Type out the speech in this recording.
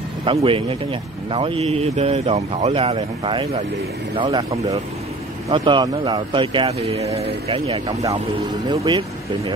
Bản quyền nha cả nhà, nói đồn thổi ra thì không phải là gì, mình nói ra không được. Nói tên nó là TK thì cả nhà cộng đồng thì nếu biết tìm hiểu.